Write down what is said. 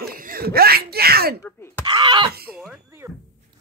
Again! Repeat. Ah! Score 0.